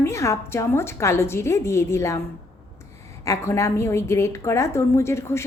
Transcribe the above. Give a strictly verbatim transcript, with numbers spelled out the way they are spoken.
আমি হাফ চামচ কালো জিরে দিয়ে দিলাম। এখন আমি ওই গ্রেট করা তরমুজের খোসা।